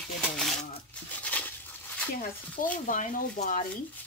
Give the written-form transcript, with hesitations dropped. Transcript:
It or not. She has full vinyl body.